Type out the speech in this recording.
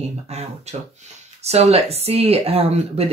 Out. So let's see with